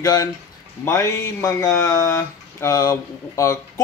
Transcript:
May mga